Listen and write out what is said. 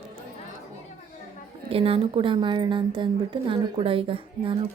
ಹಾಗೆ ನಾನು ಕೂಡ ಮಾಡೋಣ ಅಂತ ಅಂದ್ಬಿಟ್ಟು ನಾನು ಕೂಡ ಈಗ.